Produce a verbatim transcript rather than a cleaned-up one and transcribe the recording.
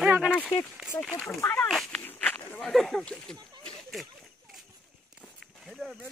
शेत.